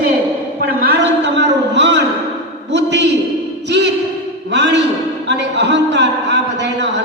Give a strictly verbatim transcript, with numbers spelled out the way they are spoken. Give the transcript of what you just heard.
પણ મારું ને તમારું મન, બુદ્ધિ, ચિત્ત, વાણી અને અહંકાર આ બધાના.